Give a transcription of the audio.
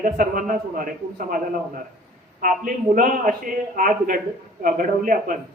सर्वांनाच होणार आहे, पूर्ण समाजाला होणार आहे. आपले मुलं असे आज घडवले आपण.